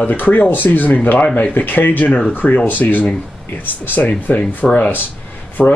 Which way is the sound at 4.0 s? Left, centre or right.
Left.